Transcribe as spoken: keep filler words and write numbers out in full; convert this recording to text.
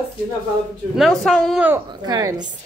Não, só uma, Carlos.